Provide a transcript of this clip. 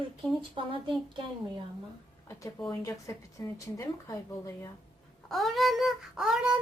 Hiç bana denk gelmiyor ama. Acaba oyuncak sepetinin içinde mi kayboluyor? Oranı.